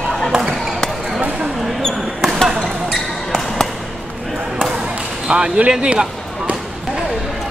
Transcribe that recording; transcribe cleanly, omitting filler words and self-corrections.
啊，你就练这个。